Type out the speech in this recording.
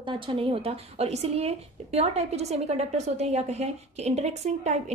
उतना अच्छा नहीं होता, और इसीलिए प्योर टाइप के जो सेमीकंडक्टर्स होते हैं या कहें कि इंटरेक्टिंग टाइप।